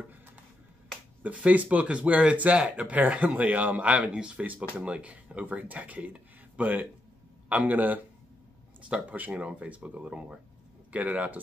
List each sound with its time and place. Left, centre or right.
1.2 s speech: right